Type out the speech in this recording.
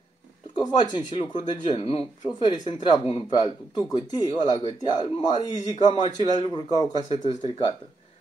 Pentru că facem și lucruri de genul, nu? Șoferii se întreabă unul pe altul. Tu cât iei, ăla cât ia, mare îi zic cam aceleași lucruri ca o casetă stricată.